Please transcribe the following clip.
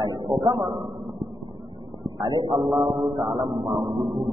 Ye o kama ale Alahu taala mankutu.